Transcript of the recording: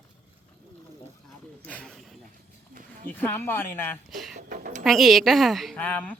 อีค้ำบ่นี่นะ นางเอกนะคะ ค้ำ